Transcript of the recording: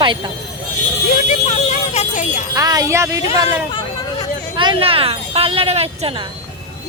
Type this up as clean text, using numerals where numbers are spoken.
পাইতাম। বিউটি পার্লারে গেছে ইয়া। ইয়া বিউটি পার্লার। আরে না, পার্লারে বাচ্চা না।